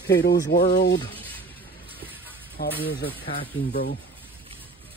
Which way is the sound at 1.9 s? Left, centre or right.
Centre.